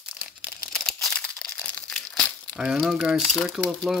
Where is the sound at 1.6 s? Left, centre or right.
Left.